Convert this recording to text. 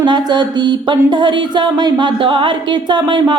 नाचती. पंढरीचा महिमा, द्वारकेचा महिमा.